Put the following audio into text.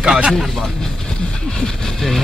Kaasi, ba.